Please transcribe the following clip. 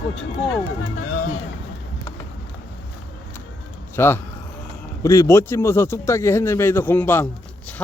최고. 자, 우리 멋진 모습 뚝딱이 핸드메이드 공방.